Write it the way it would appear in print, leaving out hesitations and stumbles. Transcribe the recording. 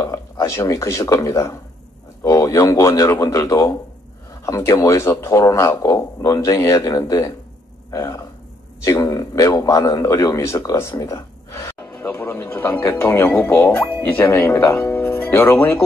아쉬움이 크실 겁니다. 또 연구원 여러분들도 함께 모여서 토론하고 논쟁해야 되는데 지금 매우 많은 어려움이 있을 것 같습니다. 더불어민주당 대통령 후보 이재명입니다. 여러분이